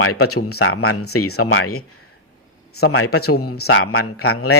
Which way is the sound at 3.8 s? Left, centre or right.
Left.